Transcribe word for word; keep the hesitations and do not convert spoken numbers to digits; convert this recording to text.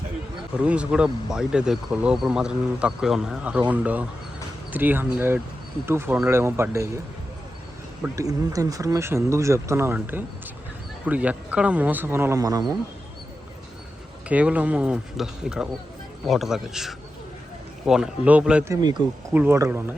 Rooms కూడా బయట అయితే ఎక్కువ, లోపల మాత్రం తక్కువే ఉన్నాయి. Around three hundred to four hundred ఏమో పడ్డాయి. బట్ ఇంత ఇన్ఫర్మేషన్ ఎందుకు చెప్తున్నానంటే, ఇప్పుడు ఎక్కడ మోసపోయిన మనము కేవలము ద- ఇక్కడ వాటర్ తాగొచ్చు, బాగున్నాయి. లోపలైతే మీకు కూల్ వాటర్ కూడా ఉన్నాయి.